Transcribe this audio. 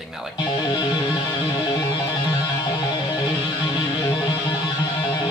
That like.